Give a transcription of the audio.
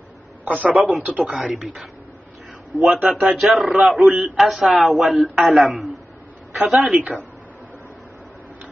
Kwa sababu mtoto kaharibika. Watatajarrau lasa walalam, kadhalika.